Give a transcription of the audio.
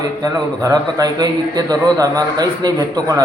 त्यांना घरातलं काही काही विकते दररोज, आम्हाला काहीच नाही भेटतो कोणा.